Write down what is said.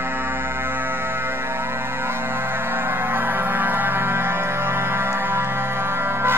(no speech)